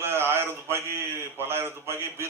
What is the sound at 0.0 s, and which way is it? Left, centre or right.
A man's voice, right.